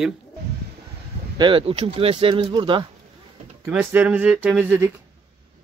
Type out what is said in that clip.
Evet, uçum kümeslerimiz burada. Kümeslerimizi temizledik.